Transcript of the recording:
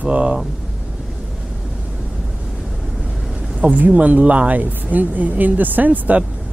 human life, in the sense that